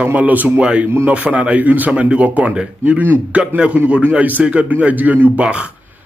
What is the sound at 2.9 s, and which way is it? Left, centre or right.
A man's voice, right.